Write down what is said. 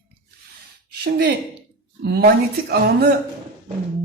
Şimdi manyetik alanı